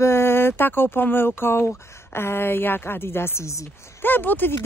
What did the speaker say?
taką pomyłką jak Adidas Yeezy. Te buty